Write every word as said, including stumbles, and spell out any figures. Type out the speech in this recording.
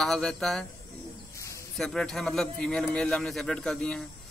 बाहर रहता है, सेपरेट है, मतलब फीमेल मेल हमने सेपरेट कर दिए हैं।